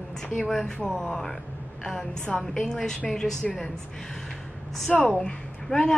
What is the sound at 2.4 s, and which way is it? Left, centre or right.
Speech, centre.